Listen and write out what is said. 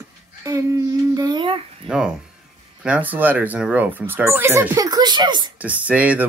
In there? No. Pronounce the letters in a row from start to finish. Is it Pickle Shoes? To say the